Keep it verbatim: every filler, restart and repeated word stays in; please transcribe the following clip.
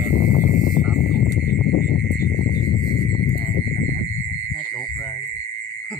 Hai chuột rồi.